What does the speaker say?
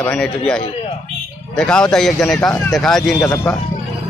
बहन ठुरिया ही। दिखाओ तो एक जने का, दिखाए दी इनका सबका।